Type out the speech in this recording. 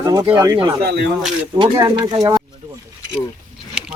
Okay అని నేను అన్నా. ఓకే అన్నాక.